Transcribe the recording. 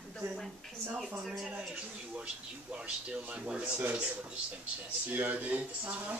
The cell phone ran out of juice. You are still my wife. Where it says I don't care what this thing says. CID? Uh-huh.